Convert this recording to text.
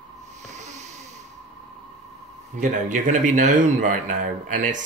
You know, you're going to be known right now, and it's